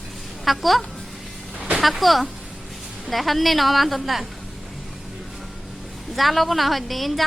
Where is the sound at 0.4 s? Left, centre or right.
Centre.